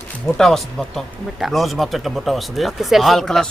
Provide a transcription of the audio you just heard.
బుట్టా వస్తుంది మొత్తం. బుట్ట. బ్లౌజ్ మొత్తం ఇట్లా బుట్టా వస్తుంది. Okay, self. All colours.